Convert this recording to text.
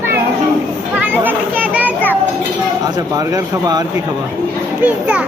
আচ্ছা, বার্গার খাবা, আর কি খাবা? পিৎজা।